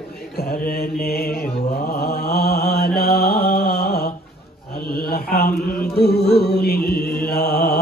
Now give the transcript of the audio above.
करने वाला अल्हम्दुलिल्लाह।